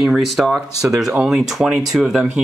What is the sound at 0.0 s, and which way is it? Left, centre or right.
Speech, centre.